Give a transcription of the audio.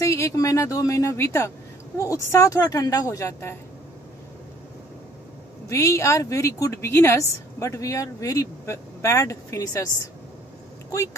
ही एक महीना 2 महीना बीता, वो उत्साह थोड़ा ठंडा हो जाता है। We are very good beginners but we are very bad finishers. कोई।